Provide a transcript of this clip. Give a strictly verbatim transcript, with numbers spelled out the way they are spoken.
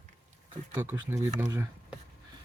Тут також не видно вже.